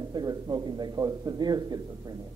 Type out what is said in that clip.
Cigarette smoking may cause severe schizophrenia.